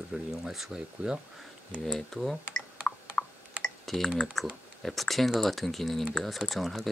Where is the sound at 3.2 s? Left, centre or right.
Centre.